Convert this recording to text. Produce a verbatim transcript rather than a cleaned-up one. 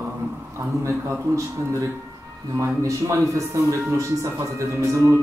Anume că atunci când ne, ne și manifestăm recunoștința față de Dumnezeu, nu